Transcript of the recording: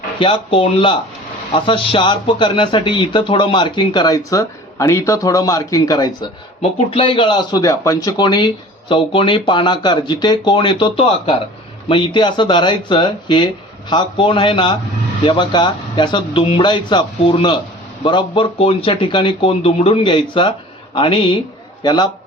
ह्या कोनला असा शार्प करण्यासाठी इथं थोडं मार्किंग करायचं आणि इथं थोडं मार्किंग करायचं. मग कुठलाही गळा असू द्या, पंचकोनी, चौकोनी, पानाकार, जिथे कोण येतो तो आकार. मग इथे असं धरायचं, हे हा कोण आहे ना, या बघा, हे असं दुमडायचा पूर्ण बरोबर कोणच्या ठिकाणी कोण दुमडून घ्यायचा आणि याला.